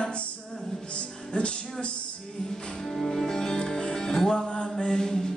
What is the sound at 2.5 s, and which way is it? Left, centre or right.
Music, centre.